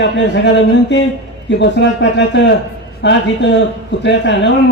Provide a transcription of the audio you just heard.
आपल्या सगळ्याला विनंती आहे की बसवराज पाटलाचं आज इथं पुतळ्याचं अनावरण.